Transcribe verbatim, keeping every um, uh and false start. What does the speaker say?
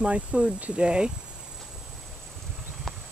My food today.